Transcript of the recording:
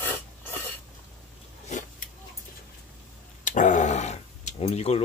아, 오늘 이걸로.